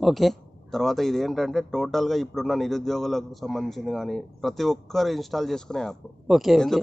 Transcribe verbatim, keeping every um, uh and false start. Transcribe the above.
Okay. తర్వాత ఇది ఏంటంటే టోటల్గా ఇప్పుడున్న నిరుద్యోగులకు సంబంధించింది కానీ ప్రతి ఒక్కరు ఇన్స్టాల్ చేసుకునే యాప్. ఓకే. ఎందుకు?